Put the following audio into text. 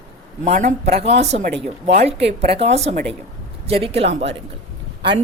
மனம் பிரகாசமடையும், வாழ்க்கை பிரகாசமடையும். ஜெபிக்கலாம் பாருங்கள்.